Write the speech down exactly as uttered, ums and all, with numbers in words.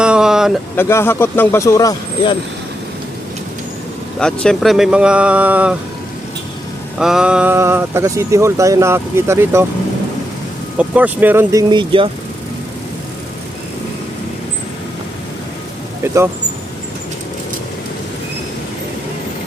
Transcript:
Naghahakot ng basura. Ayan. At syempre may mga ah, taga City Hall tayo nakikita rito. Of course, meron ding media. Ito.